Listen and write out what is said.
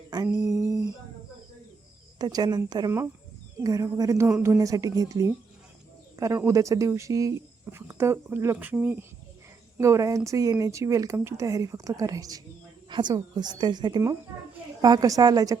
आणि त्याच्यानंतर मग घरं वगैरे धुण्यासाठी घेतली, कारण उद्याच्या दिवशी फक्त लक्ष्मी गौरायांचं येण्याची वेलकमची तयारी फक्त करायची, हाच फोकस. त्यासाठी मग पहा कसा आलाय.